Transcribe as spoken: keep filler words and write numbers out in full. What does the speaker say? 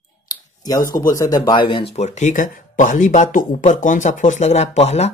या उसको बोल सकते हैं बायोवेंस फोर्स, ठीक है। पहली बात तो ऊपर कौन सा फोर्स लग रहा है, पहला।